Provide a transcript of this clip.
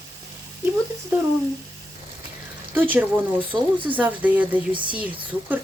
І будуть здорові. До червоного соусу завжди я даю сіль, цукор.